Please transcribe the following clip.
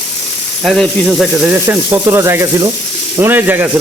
এই পিছন সাইডটা দেখছেন কতটা জায়গা ছিল, অনেক জায়গা ছিল।